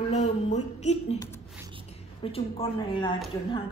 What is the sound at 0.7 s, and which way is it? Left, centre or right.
Speech, left.